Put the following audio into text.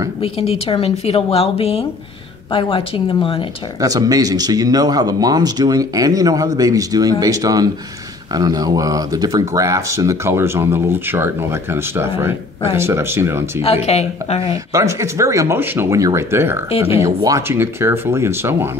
We can determine fetal well-being by watching the monitor. That's amazing. So you know how the mom's doing and you know how the baby's doing based on, I don't know, the different graphs and the colors on the little chart and all that kind of stuff, right? Like I said, I've seen it on TV. Okay, all right. But it's very emotional when you're right there. I mean, you're watching it carefully and so on.